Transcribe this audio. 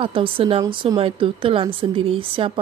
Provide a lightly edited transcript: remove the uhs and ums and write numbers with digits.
Atau senang, semua itu telan sendiri. Siapa